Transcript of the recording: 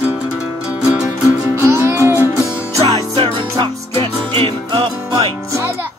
Triceratops gets in a fight.